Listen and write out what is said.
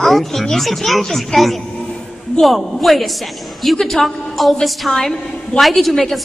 All 10 years of characters present. Whoa, wait a sec. You could talk all this time? Why did you make us